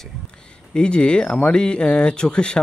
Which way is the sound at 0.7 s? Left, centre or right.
Centre.